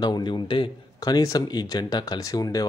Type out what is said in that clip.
ఉండి ఉంటే కనీసం ఈ జంట కలిసి ఉండే.